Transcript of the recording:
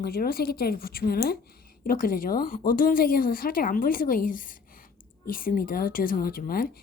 마찬가지로 3개짜리 붙이면은 이렇게 되죠. 어두운 색이어서 살짝 안 보일 수가 있습니다. 죄송하지만.